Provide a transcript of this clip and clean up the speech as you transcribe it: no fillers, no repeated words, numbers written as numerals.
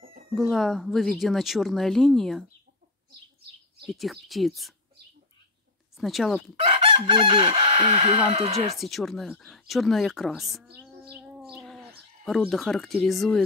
Была выведена черная линия этих птиц. Сначала были гиганты Джерси черный окрас. Порода характеризует.